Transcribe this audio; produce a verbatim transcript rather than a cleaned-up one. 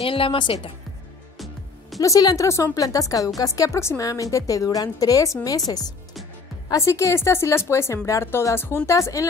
En la maceta. Los cilantros son plantas caducas que aproximadamente te duran tres meses. Así que estas sí las puedes sembrar todas juntas en la